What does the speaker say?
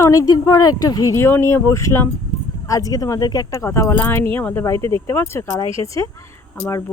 অনেকদিন পর একটা ভিডিও নিয়ে বসলাম। আজকে তোমাদেরকে একটা কথা বলা হয়নি। আমাদের বাড়িতে দেখতে পাচ্ছ কারা এসেছে? আমার।